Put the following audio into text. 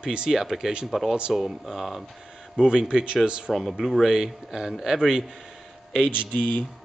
PC application, but also moving pictures from a Blu-ray, and every HD